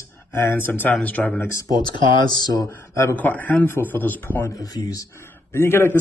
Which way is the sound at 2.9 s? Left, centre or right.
Left.